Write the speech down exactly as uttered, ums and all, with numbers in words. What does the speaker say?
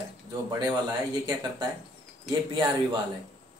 जो बड़े वाला है ये क्या करता है, ये P R V वाल है।